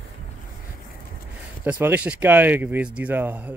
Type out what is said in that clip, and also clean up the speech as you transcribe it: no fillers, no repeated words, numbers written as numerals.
Das war richtig geil gewesen, dieser